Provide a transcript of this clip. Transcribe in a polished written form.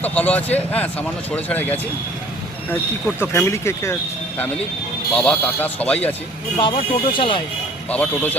ভালো আছে, হ্যাঁ, সামান্য ছড়ে ছাড়ে গেছে। হ্যাঁ, কি করতো? ফ্যামিলি কে কে আছে? ফ্যামিলি বাবা, কাকা সবাই আছে। বাবা টোটো চালায়। বাবা টোটো।